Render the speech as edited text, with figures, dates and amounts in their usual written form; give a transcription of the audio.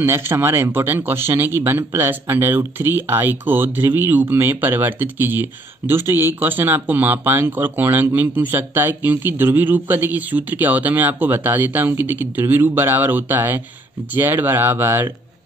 Next हमारा important question है कि 1 + √3i को ध्रुवीय रूप में परिवर्तित कीजिए। दोस्तों यही क्वेश्चन आपको मापांक और कोणांक में पूछ सकता है, क्योंकि ध्रुवीय रूप का देखिए सूत्र क्या होता है मैं आपको बता देता हूँ कि देखिए ध्रुवीय रूप बराबर होता है z बराबर